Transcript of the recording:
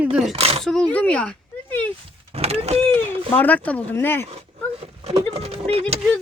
Dur. Su buldum ya. Bardak da buldum. Ne? Benim.